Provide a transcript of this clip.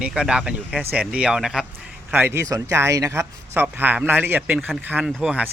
นี้ก็ดาวน์กันอยู่แค่100,000นะครับ ใครที่สนใจนะครับ สอบถามรายละเอียดเป็นคันๆ โทรหา